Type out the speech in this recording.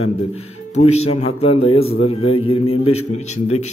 Bu işlem haklarla yazılır ve 20-25 gün içinde